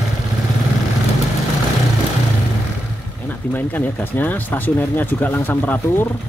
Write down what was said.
Enak dimainkan ya gasnya, stasionernya juga langsung teratur.